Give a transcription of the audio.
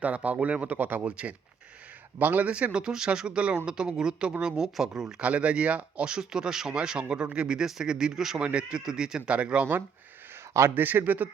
তারা পাগলের মতো কথা বলছেন। বাংলাদেশের নতুন শাসক দলের অন্যতম গুরুত্বপূর্ণ মুখ ফখরুল। খালেদা জিয়া অসুস্থতার সময় সংগঠনকে বিদেশ থেকে দীর্ঘ সময় নেতৃত্ব দিয়েছেন তারেক রহমান। আর দেশের ভেতর।